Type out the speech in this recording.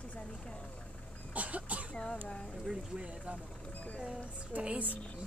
Is any good? They're really weird animals. It is.